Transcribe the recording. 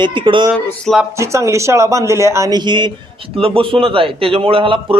तिकडं स्लाबची चांगली शाळा बांधलेली आहे आणि ही इथलं बसूनच आहे, त्याच्यामुळे ह्याला.